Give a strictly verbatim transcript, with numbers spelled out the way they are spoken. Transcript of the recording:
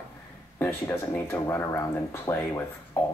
You know, she doesn't need to run around and play with all.